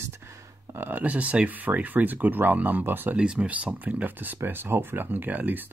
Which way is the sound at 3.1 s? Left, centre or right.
Centre.